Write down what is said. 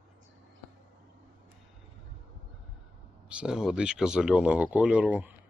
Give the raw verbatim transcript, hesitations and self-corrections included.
Все, водичка зеленого кольору.